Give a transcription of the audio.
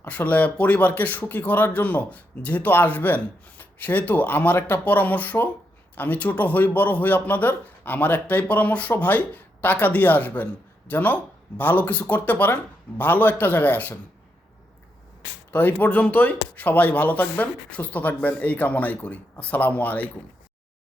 আসলে পরিবারকে সুখী করার জন্য যেহেতু আসবেন, সেহেতু আমার একটা পরামর্শ, আমি ছোট হই বড় হই আপনাদের, আমার একটাই পরামর্শ ভাই, টাকা দিয়ে আসবেন, যেন ভালো কিছু করতে পারেন, ভালো একটা জায়গায় আসেন। তো এই পর্যন্তই, সবাই ভালো থাকবেন, সুস্থ থাকবেন, এই কামনাই করি। আসসালামু আলাইকুম।